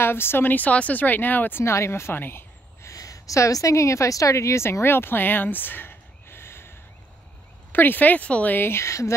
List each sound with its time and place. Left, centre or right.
0.0 s speech: left
1.6 s speech: left
2.8 s a woman's voice: left
8.5 s speech: left
8.8 s speech: left